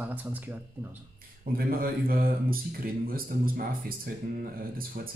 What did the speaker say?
22 Jahren genauso. Und wenn man über Musik reden muss, dann muss man auch festhalten, das